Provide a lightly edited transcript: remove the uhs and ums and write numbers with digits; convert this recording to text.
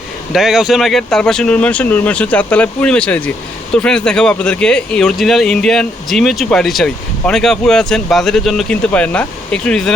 Dhaka Gausia market, তার পাশে নূর mansion, নূর mansion চারতলায় পূর্ণিমা শাড়ি। তো ফ্রেন্ডস, দেখাবো আপনাদেরকে এই original Indian Jimmy Choo party sari. অনেক আপুরা আছেন বাজেটের জন্য কিনতে পারেন না, একটু রিজনেবল।